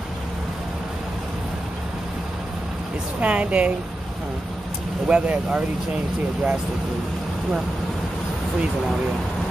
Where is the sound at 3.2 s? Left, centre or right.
Right.